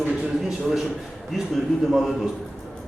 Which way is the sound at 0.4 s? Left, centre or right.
Centre.